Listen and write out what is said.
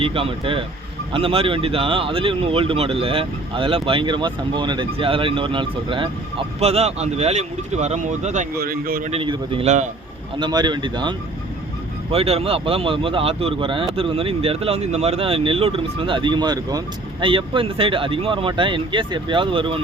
காமெட்டு அந்த மாதிரி வண்டி தான். அதுலேயும் இன்னும் ஓல்டு மாடலு. அதெல்லாம் பயங்கரமாக சம்பவம் நடந்துச்சு. அதெல்லாம் இன்னொரு நாள் சொல்கிறேன். அப்போ தான் அந்த வேலையை முடிச்சுட்டு வரும்போது தான் இங்கே ஒரு வண்டி நிற்கிது பார்த்தீங்களா, அந்த மாதிரி வண்டி தான். போயிட்டு வரும்போது அப்போ தான் முத முத ஆத்தூருக்கு வரேன். ஆத்தூருக்கு வந்தோடனே இந்த இடத்துல வந்து இந்த மாதிரி தான் நெல்லோட்டுற மிஷின் வந்து அதிகமாக இருக்கும். நான் எப்போ இந்த சைடு அதிகமாக வர மாட்டேன், இன்கேஸ் எப்பயாவது வருவேன்.